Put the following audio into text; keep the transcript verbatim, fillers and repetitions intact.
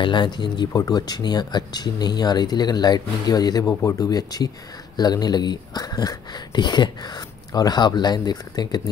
महिलाएं थी जिनकी फ़ोटो अच्छी नहीं अच्छी नहीं आ रही थी, लेकिन लाइटनिंग की वजह से वो फ़ोटो भी अच्छी लगने लगी। ठीक है, और आप लाइन देख सकते हैं कितनी।